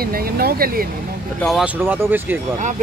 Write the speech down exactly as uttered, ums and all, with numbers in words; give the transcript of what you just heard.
नहीं, नौ के लिए नहीं, नौ के लिए। तो आवाज़ छुड़वा दोगे इसकी एक बार? हाँ।